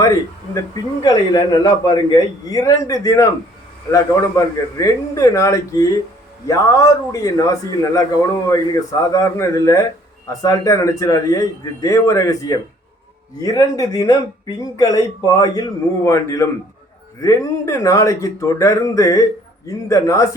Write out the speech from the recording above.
மாதிரி இந்த பிங்கலையில் நல்லா பாருங்க, 2 தினம் நல்லா கவனம் பாருங்க. 2 நாளைக்கு யாருடைய நாசியில் நல்லா கவனம் வைங்க. சாதாரண இதில் அசால்ட்டாக நினச்சிடாதீங்க, இது தேவ ரகசியம். 2 தினம் பிங்கலை பாயில் மூவாண்டிலும் 2 நாளைக்கு தொடர்ந்து இந்த நாசி.